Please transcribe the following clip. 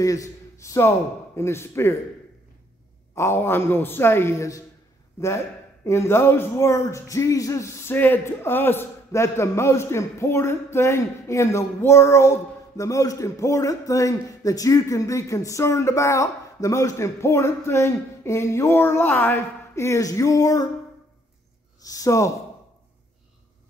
His soul and his spirit. All I'm going to say is that in those words, Jesus said to us that the most important thing in the world, the most important thing that you can be concerned about, the most important thing in your life is your soul.